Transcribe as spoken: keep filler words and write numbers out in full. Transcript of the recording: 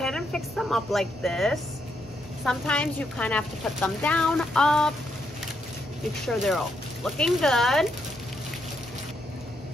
Ahead and fix them up like this. Sometimes you kind of have to put them down, up, make sure they're all looking good.